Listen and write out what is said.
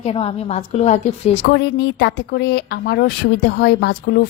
কেন আমি মাছগুলো আগে ফ্রেশ করে নিই, তাতে করে আমারও সুবিধা হয় মাছগুলো।